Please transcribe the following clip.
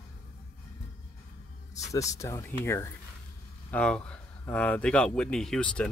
What's this down here? Oh, they got Whitney Houston.